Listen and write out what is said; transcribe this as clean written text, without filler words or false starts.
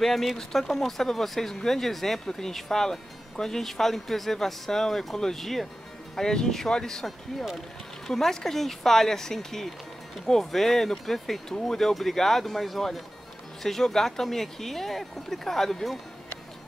Bem, amigos, estou aqui para mostrar para vocês um grande exemplo que a gente fala. Quando a gente fala em preservação, ecologia, aí a gente olha isso aqui, olha. Por mais que a gente fale assim que o governo, prefeitura é obrigado, mas olha, você jogar também aqui é complicado, viu?